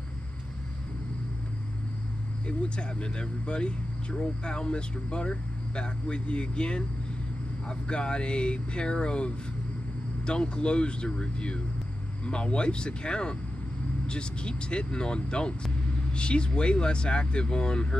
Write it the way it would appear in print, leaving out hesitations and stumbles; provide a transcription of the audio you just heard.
Hey, what's happening, everybody? It's your old pal, Mr. Butter, back with you again. I've got a pair of Dunk Lows to review. My wife's account just keeps hitting on Dunks. She's way less active on her